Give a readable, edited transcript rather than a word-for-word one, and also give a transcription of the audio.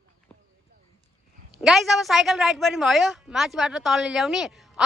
Guys अब cycle ride पनि भयो, माथिबाट तल ल्याउने।